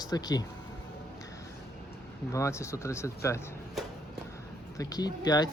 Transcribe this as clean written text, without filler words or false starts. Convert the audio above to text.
Ось такі. 12135. Такі 5.